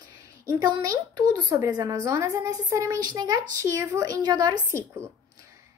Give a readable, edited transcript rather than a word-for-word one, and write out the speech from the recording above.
Então, nem tudo sobre as Amazonas é necessariamente negativo em Diodoro Sículo.